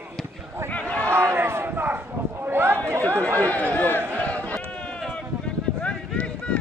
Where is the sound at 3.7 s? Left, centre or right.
Left.